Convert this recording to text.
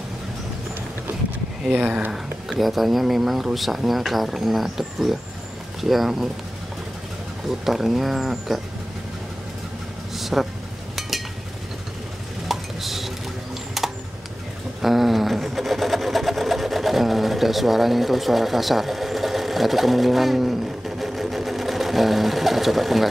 Ya, kelihatannya memang rusaknya karena debu ya. Dia putarnya agak seret. Terus, nah, ada suaranya itu suara kasar. Nah, itu kemungkinan, nah, kita coba bongkar.